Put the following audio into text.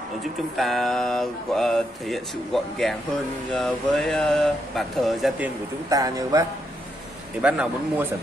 Giúp chúng ta thể hiện sự gọn gàng hơn với bàn thờ gia tiên của chúng ta nha các bác. Thì bác nào muốn mua sản